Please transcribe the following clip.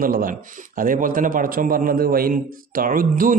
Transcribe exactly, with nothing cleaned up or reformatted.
എന്നുള്ളതാണ്. അതേപോലെ തന്നെ പടച്ചോൻ പറഞ്ഞത് വൈൻ തഉദ്ദു.